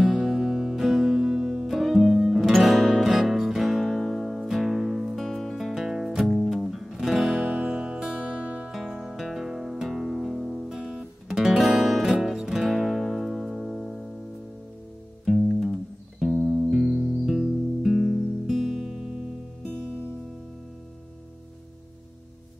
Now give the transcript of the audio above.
(no speech)